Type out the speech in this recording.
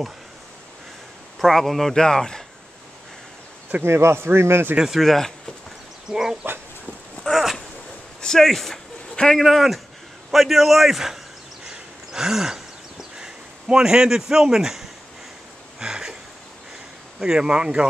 Problem, no doubt. Took me about 3 minutes to get through that. Whoa. Safe. Hanging on by dear life. One-handed filming. Look at that mountain go.